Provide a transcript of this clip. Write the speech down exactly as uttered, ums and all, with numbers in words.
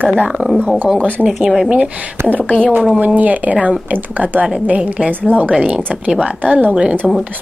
Că da, în Hong Kong o să ne fie mai bine, pentru că eu în România eram educatoare de engleză la o grădiniță privată, la o grădiniță.